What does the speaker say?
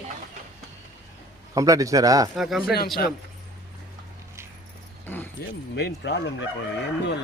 Complaint ఇచ్చినారా? Complaint ఇచ్చినాం. ఏం main problem చెప్పండి, ఎందువల్ల?